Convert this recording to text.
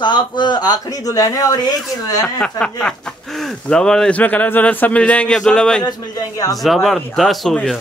आप आखिरी दुल्हन है और एक ही दुल्हन है संजय। जबरदस्त। इसमें कलर वलर सब मिल जाएंगे अब्दुल्ला भाई? कलर्स मिल जाएंगे। जबरदस्त हो गया।